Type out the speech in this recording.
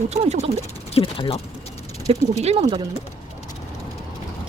5,000원이 최고 적은데? 이게 왜 다 달라? 내거 거기 1만 원짜리였는데?